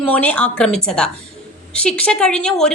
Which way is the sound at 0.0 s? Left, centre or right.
Centre.